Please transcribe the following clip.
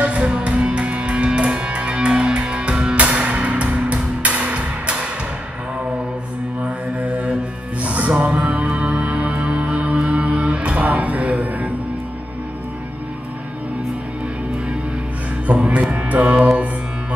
Auf meine Sonnenbarke, komm mit auf.